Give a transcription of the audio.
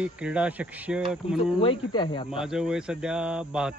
क्रीडा शिक्षक म्हणून वय किती आहे आता? माझं वय सध्या 72.